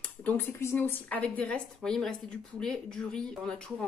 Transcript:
Donc c'est cuisiné aussi avec des restes. Vous voyez, il me restait du poulet, du riz. On a toujours